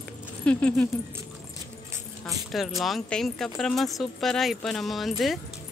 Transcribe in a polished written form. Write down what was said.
After long டைம்க்கு அப்புறமா சூப்பராக இப்போ நம்ம வந்து.